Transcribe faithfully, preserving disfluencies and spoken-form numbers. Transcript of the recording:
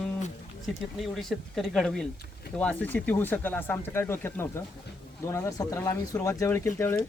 शेतीतनं एवढी शेतकरी घडवील किंवा असं शेती होऊ शकेल असं आमच्या काय डोक्यात नव्हतं. दोन हजार सतराला आम्ही सुरुवात ज्यावेळी केली त्यावेळी.